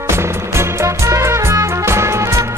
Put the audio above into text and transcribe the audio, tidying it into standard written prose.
(no speech)